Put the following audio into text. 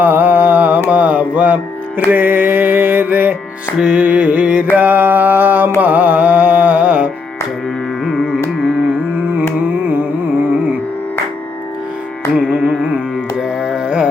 മാമവ Re Re Sreerama Chandra.